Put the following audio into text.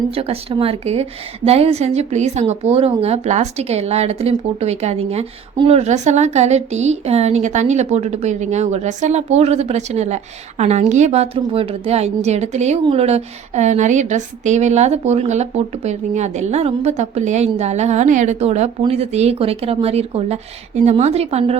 கொஞ்சம் கஷ்டமாக இருக்குது. தயவு செஞ்சு ப்ளீஸ் அங்கே போகிறவங்க பிளாஸ்டிக்கை எல்லா இடத்துலையும் போட்டு வைக்காதீங்க. உங்களோட ட்ரெஸ் எல்லாம் கழட்டி நீங்கள் தண்ணியில் போட்டுட்டு போயிடுறீங்க. உங்கள் ட்ரெஸ் எல்லாம் போடுறது பிரச்சனை இல்லை, ஆனால் அங்கேயே பாத்ரூம் போய்டுறது, 5 இடத்துலையே உங்களோட நிறைய ட்ரெஸ் தேவையில்லாத பொருள்கள்லாம் போட்டு போயிடுறீங்க. அதெல்லாம் ரொம்ப தப்பு இல்லையா? இந்த அழகான இடத்தோட புனிதத்தையே குறைக்கிற மாதிரி இருக்கும்ல. இந்த மாதிரி பண்ணுற.